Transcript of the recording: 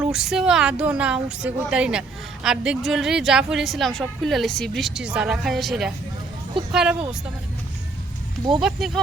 উঠছেও আদৌ না উঠছে কইতারি না। অর্ধেক জুয়েলারি যা পরেছিলাম সব খুলে লেছি বৃষ্টির জ্বালা খাইয়ে সেরা। খুব খারাপ অবস্থা, মানে বউ বাতনি খাওয়া।